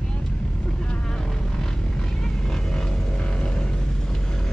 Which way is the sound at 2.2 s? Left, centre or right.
Centre.